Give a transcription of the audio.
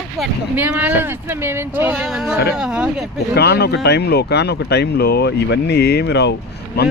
మేము ఆలోచిస్తున్నా, మేమేం చేయలేమన్నా. సరే, ఒకానొక టైంలో ఇవన్నీ ఏమి రావు. మన.